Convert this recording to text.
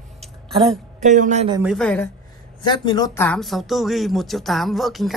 À đây, cây hôm nay này mới về đây. Redmi Note 8 64 GB 1 triệu 8 vỡ kính.